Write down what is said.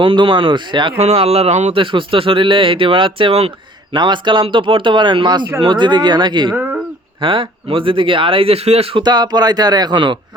বন্ধু মানুষ এখনো আল্লাহর রহমতে সুস্থ শরীরে হেঁটে বেড়াচ্ছে এবং নামাজ কালাম তো পড়তে পারেন মসজিদে গিয়ে নাকি? হ্যাঁ, মসজিদে গিয়ে। আর এই যে শুয়ে সুতা পরাইতে পারে এখনো।